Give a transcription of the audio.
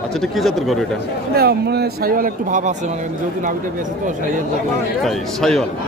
আচ্ছা, এটা কি জাতের গরু এটা? মানে সাইওয়াল একটু ভাব আছে, মানে যেহেতু নাভিটা বেশি তো সাইওয়াল জাতের। তাই সাইওয়াল।